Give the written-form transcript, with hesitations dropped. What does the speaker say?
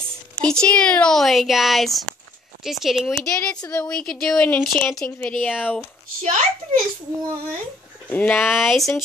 He cheated it all in, guys. Just kidding. We did it so that we could do an enchanting video. Sharpness one. Nice and